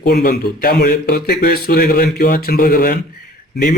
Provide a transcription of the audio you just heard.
कोन बनतो. त्यामुळे प्रत्येक वेळेस सूर्यग्रहण किंवा चंद्रग्रहण नेहमी.